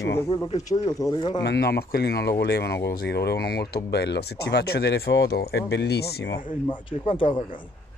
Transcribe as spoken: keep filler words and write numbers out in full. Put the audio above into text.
Da quello che c'ho io te lo regalato. Ma no, ma quelli non lo volevano così, lo volevano molto bello. Se ti faccio Ah, beh. delle foto è bellissimo. Eh, immagino, quanto l'ha pagato?